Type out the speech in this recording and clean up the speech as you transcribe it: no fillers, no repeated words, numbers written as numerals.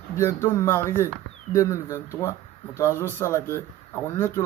Bientôt marié 2023, moto azosala ke akonyotola.